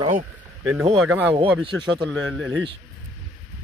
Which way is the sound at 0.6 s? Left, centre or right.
Centre.